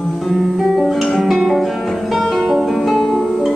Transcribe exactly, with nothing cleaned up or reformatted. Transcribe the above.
(no speech)